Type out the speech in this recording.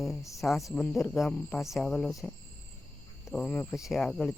સાસ બંદર ગામ પાસે આવેલો છે. તો અમે પછી આગળ.